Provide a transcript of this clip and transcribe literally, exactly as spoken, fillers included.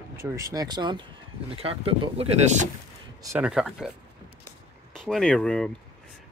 Enjoy your snacks on in the cockpit, but look at this center cockpit. Plenty of room.